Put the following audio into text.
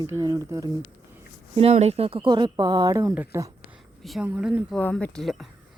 ഞാനിവിടുത്തെ ഇറങ്ങി. പിന്നെ അവിടേക്കൊക്കെ കുറേ പാടമുണ്ട് കേട്ടോ. പക്ഷെ അങ്ങോട്ടൊന്നും പോകാൻ പറ്റില്ല.